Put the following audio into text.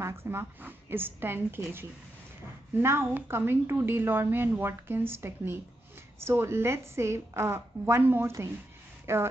Maxima is 10 kg. Now coming to Delorme and Watkins technique. So let's say one more thing.